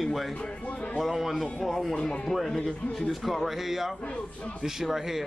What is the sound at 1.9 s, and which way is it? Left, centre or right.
Rub, left.